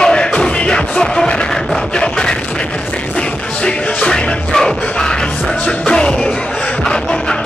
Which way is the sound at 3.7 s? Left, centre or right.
Centre.